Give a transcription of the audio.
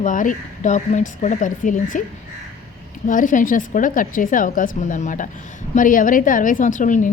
వారి డాక్యుమెంట్స్ కూడా పరిశీలించి వారి పెన్షన్స్ కూడా కట్ చేసే అవకాశం ఉందన్నమాట. మరి ఎవరైతే 60 సంవత్సరాలు